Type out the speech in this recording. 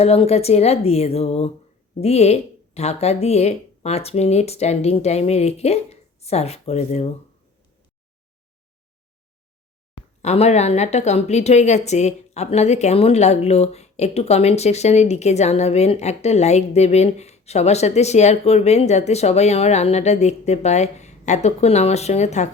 লঙ্কা চেরা দিয়ে দেবো। দিয়ে ঢাকা দিয়ে 5 মিনিট স্ট্যান্ডিং টাইমে রেখে সার্ভ করে দেবো। আমার রান্নাটা কমপ্লিট হয়ে গেছে। আপনাদের কেমন লাগলো একটু কমেন্ট সেকশানে লিখে জানাবেন, একটা লাইক দেবেন, সবার সাথে শেয়ার করবেন যাতে সবাই আমার রান্নাটা দেখতে পায়। এতক্ষণ আমার সঙ্গে থাকা।